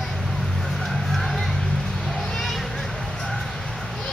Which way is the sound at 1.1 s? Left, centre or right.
Centre.